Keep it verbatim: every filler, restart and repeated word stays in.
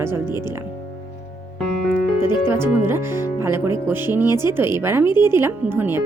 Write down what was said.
জল দিয়ে দিলাম। তো দেখতে পাচ্ছ বন্ধুরা, ভালো করে কষিয়ে নিয়েছি। তো এবার আমি দিয়ে দিলাম ধনিয়া।